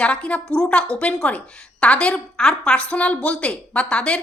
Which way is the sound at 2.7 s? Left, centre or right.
Centre.